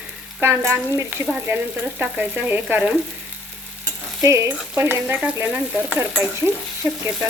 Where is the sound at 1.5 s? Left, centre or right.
Right.